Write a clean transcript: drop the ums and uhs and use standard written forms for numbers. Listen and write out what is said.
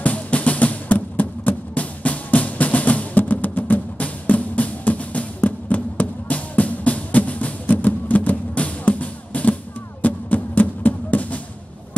(no speech)